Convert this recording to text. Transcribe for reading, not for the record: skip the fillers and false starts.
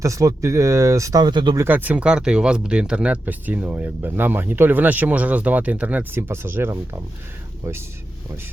Слот, ставите дублікат сім-карти, і у вас буде інтернет постійно, якби, на магнітолі. Вона ще може роздавати інтернет всім пасажирам. Там, ось.